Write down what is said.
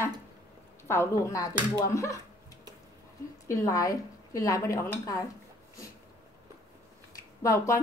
เฝ้าลูกหน้าจนบวม กินหลาย กินหลายบ่ได้ออกกำลังกาย เว้าก่อน